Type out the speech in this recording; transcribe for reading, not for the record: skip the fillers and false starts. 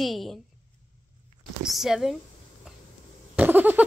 7.